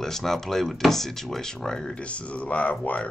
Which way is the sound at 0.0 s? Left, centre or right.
Centre.